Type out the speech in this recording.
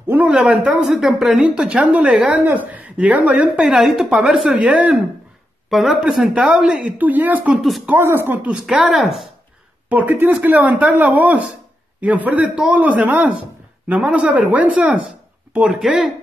Uno levantándose tempranito, echándole ganas, llegando bien peinadito para verse bien, para andar presentable, y tú llegas con tus cosas, con tus caras. ¿Por qué tienes que levantar la voz? Y enfrente de todos los demás, nada más nos avergüenzas. ¿Por qué?